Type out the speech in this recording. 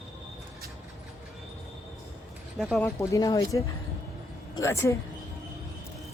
দেখো আমার পুদিনা হয়েছে গাছে।